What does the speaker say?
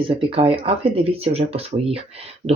Запікаю, а ви дивіться вже по своїх.